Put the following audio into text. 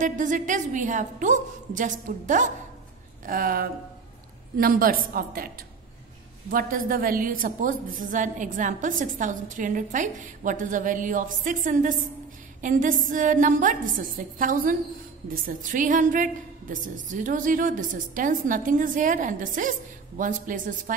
Digit is, we have to just put the numbers of that. What is the value? Suppose this is an example, 6305. What is the value of 6 in this number? This is 6000, this is 300, this is 0 0, this is tens, nothing is here, and this is ones place is 5.